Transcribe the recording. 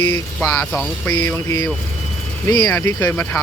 กว่า2 ปีบางที นี่ที่เคยมาทำ